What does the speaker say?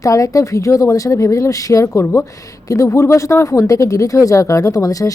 তার একটা ভিডিও তোমাদের সাথে ভেবেছিলাম শেয়ার করব, কিন্তু ভুলবশত আমার ফোন থেকে ডিলিট হয়ে যাওয়ার কারণে তোমাদের সাথে।